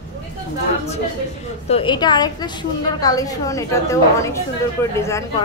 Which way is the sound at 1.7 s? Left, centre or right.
Centre.